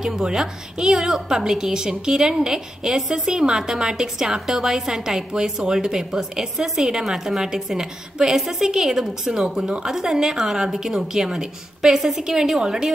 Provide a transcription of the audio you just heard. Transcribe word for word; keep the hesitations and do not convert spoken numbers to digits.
പഠിക്കുമ്പോൾ ഈ ഒരു publication കിരണിന്റെ S S C mathematics chapter wise and type wise solved papers S S സിയുടെ മാത്തമാറ്റിക്സിന്. ഇപ്പോൾ എസ് എസ് സിക്ക് ഏത് ബുക്സ് നോക്കുന്നു അത് തന്നെ ആർ ആർ ബിക്ക് നോക്കിയാൽ മതി. ഇപ്പോൾ എസ് എസ് സിക്ക് വേണ്ടി ഓൾറെഡി.